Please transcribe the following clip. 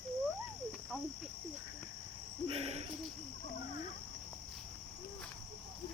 เอา